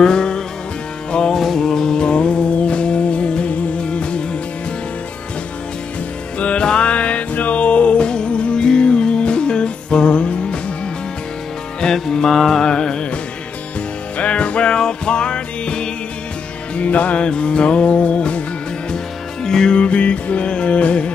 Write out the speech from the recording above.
World all alone. But I know you have fun at my farewell party, and I know you'll be glad.